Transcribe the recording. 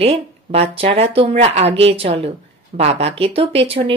বাচ্চারা তোমরা আগে চলো, বাবাকে তো পেছনে।